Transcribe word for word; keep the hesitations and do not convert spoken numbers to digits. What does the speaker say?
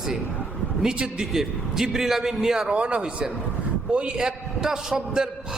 নিচের দিকে জিবরিল আমিন নিয়ে রওনা হয়েছেন, ওই একটা শব্দের।